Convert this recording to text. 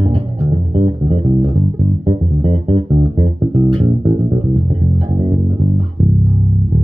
(no speech)